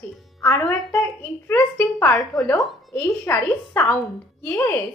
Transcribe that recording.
আরও একটা interesting part হলো এই শাড়ির সাউন্ড। ইয়েস।